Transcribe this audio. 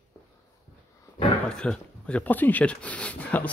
Like a potting shed.